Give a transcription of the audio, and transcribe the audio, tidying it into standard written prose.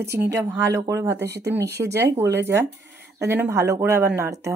চিনিটা ভালো করে ভাতের সাথে মিশে যায়, গলে যায়, তার জন্য ভালো করে আবার নাড়তে হবে।